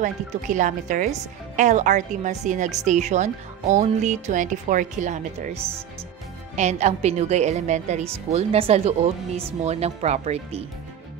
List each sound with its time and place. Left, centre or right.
0.0 s speech: right